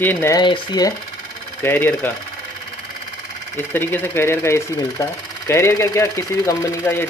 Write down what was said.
ये नया एसी है कैरियर का, इस तरीके से कैरियर का एसी मिलता है। कैरियर का क्या, किसी भी कंपनी का ये।